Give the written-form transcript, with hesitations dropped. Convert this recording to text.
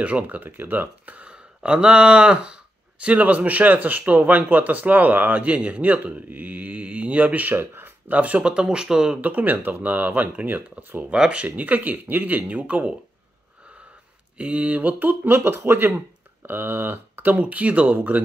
Жонка таки, да. Она сильно возмущается, что Ваньку отослала, а денег нету и не обещает. А все потому, что документов на Ваньку нет, от слова. Вообще никаких, нигде, ни у кого. И вот тут мы подходим к тому кидалову.